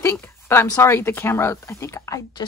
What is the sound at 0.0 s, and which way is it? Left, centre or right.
Speech, centre.